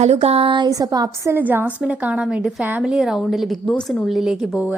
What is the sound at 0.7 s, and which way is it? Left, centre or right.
Speech, right.